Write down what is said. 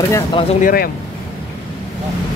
Langsung direm.